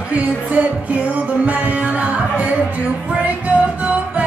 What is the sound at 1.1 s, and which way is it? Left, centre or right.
Music, right.